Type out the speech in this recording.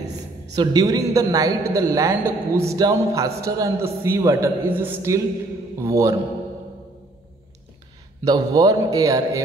So during the night the land cools down faster and the sea water is still warm. The warm air.